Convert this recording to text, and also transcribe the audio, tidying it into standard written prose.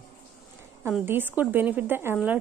And this could benefit the enlarged.